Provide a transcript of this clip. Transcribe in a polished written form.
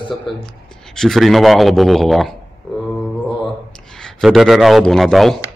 Verstappen. Shiffrinová alebo Vlhová? Vlhová. Federer alebo Nadal?